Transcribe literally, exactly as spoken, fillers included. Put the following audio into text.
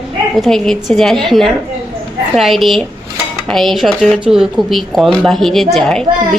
কোথায় গেছে জানি না। ফ্রাইডে, আর এই সচরাচর খুবই কম বাহিরে যায়, খুবই।